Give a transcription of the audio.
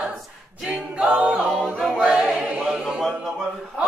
Jingle all the way.